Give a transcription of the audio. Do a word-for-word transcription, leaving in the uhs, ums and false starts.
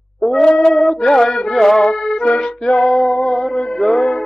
O, de-ai vrea să șteargă.